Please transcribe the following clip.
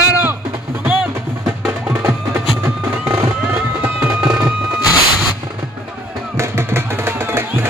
Come on.